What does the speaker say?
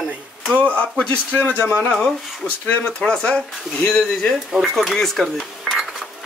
नहीं। तो आपको जिस ट्रे में जमाना हो उस ट्रे में थोड़ा सा घी दे दीजिए और उसको ग्रीस कर दीजिए।